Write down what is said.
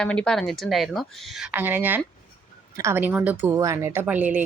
വേണ്ടി പറഞ്ഞിട്ടുണ്ടായിരുന്നു. അങ്ങനെ ഞാൻ അവനെയും കൊണ്ട് പോവുകയാണ് കേട്ടോ പള്ളിയിലേക്ക്.